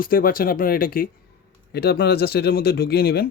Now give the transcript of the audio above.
বুঝতেই পারছেন আপনারা এটা কি। এটা আপনারা জাস্ট এটার মধ্যে ঢুকিয়ে নেবেন।